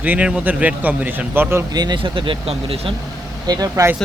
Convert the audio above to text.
গ্রিনের মধ্যে red combination, bottle গ্রিনের সাথে রেড কম্বিনেশন। এটার প্রাইস।